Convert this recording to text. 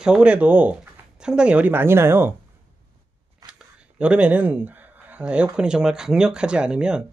겨울에도 상당히 열이 많이 나요. 여름에는 에어컨이 정말 강력하지 않으면.